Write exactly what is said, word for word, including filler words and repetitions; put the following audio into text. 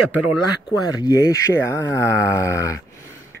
Però l'acqua riesce a